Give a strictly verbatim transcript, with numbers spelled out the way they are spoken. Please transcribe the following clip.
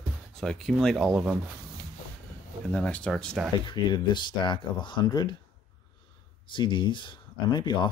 So I accumulate all of them, and then I start stacking. I created this stack of a hundred C Ds. I might be off.